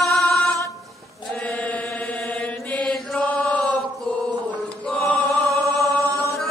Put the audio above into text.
În mijlocul.